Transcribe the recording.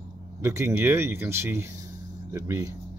Looking here, you can see that we